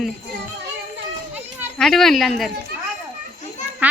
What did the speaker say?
అటువంటి అందరు.